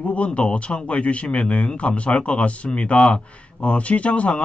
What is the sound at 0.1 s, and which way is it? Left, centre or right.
Speech, left.